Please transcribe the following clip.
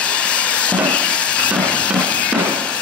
(no speech)